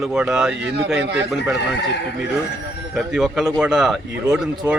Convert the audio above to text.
కూడా ఎందుకు ఇంత ఇబ్బంది పెడుతున్నారని చెప్పి మీరు ప్రతి ఒక్కళ్ళు కూడా ఈ రోడ్డును చూడండి.